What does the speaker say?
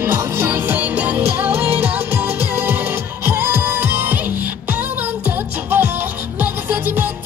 멈출 생각 따윈 없거든. Hey, I'm untouchable. 막아서지 못.